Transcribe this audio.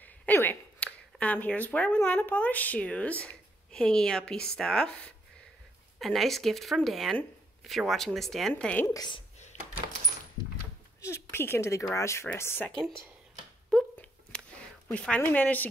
Anyway, here's where we line up all our shoes. Hangy uppy stuff. A nice gift from Dan. If you're watching this, Dan, thanks. Just peek into the garage for a second. Boop. We finally managed to